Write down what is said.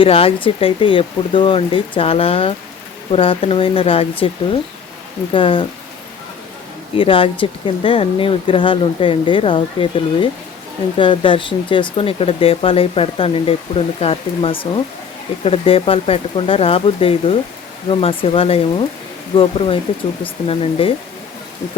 ఈ రాగి చెట్టు అయితే ఎప్పుడుదో అండి, చాలా పురాతనమైన రాగి చెట్టు. ఇంకా ఈ రాగి చెట్టు కింద అన్ని విగ్రహాలు ఉంటాయండి రాహుకేతులువి. ఇంకా దర్శనం చేసుకొని ఇక్కడ దీపాలు అవి పెడతానండి ఎప్పుడు కార్తీక మాసం. ఇక్కడ దీపాలు పెట్టకుండా రాబుద్ది. ఇగో మా శివాలయము గోపురం అయితే చూపిస్తున్నానండి. ఇంకా.